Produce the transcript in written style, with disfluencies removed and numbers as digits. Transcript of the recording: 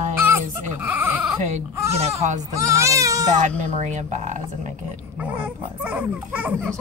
It could, you know, cause them to have a bad memory of byes and make it more unpleasant.